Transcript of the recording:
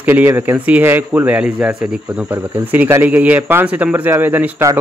के लिए वैकेंसी है। कुल 42,000 से अधिक पदों पर वैकेंसी निकाली गई है। 5 सितंबर से आवेदन स्टार्ट।